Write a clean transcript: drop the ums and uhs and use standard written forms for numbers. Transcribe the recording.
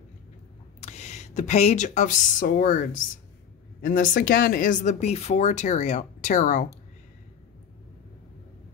The Page of Swords. And this again is the before tarot.